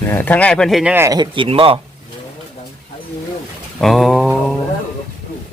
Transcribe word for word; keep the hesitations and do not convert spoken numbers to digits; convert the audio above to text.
ทางไงเพิ่นเฮ็ดยังไงเฮ็ดกินบ่ โอ้.